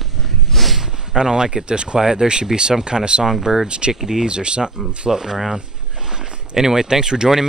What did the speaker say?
I don't like it this quiet. There should be some kind of songbirds, chickadees, or something floating around. Anyway, thanks for joining me.